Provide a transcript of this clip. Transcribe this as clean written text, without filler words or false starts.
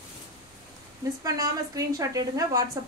Miss பண்ணாமல் screenshot எடுங்க, WhatsApp.